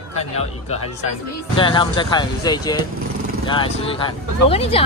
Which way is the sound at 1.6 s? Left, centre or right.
Centre.